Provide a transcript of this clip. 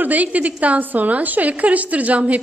Da ekledikten sonra şöyle karıştıracağım.